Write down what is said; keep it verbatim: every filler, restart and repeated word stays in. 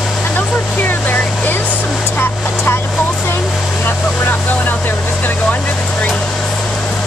And over here there is some ta a tadpole thing. Yeah, but we're not going out there. We're just gonna go under the trees.